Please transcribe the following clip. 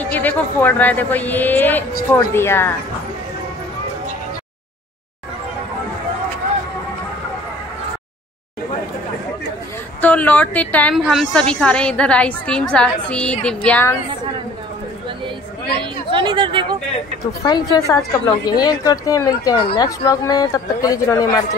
ये देखो फोड़ रहा है, देखो ये फोड़ दिया। तो लौटते टाइम हम सभी खा रहे हैं इधर आइसक्रीम, साक्षी, दिव्यांश, सोनी इधर देखो। तो फाइनली फ्रेंड्स आज का ब्लॉग यहीं एंड करते हैं, मिलते हैं नेक्स्ट ब्लॉग में। तब तक के लिए जिन्होंने हमारे